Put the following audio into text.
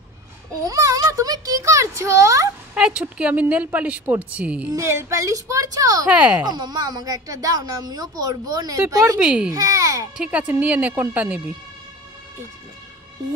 ও মা, তুমি কি করছো? এই ছুটকি, আমি নেল পালিশ পরছি। Nail polish পরছো? হ্যাঁ। ও মামা, আমাকে একটা দাও না, আমিও পরবো নেল তুই পরবি? হ্যাঁ। ঠিক আছে, নিয়ে নে, কোনটা নিবি?